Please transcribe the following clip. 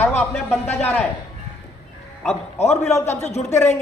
अपने आप बनता जा रहा है। अब और भी लोग हमसे जुड़ते रहेंगे।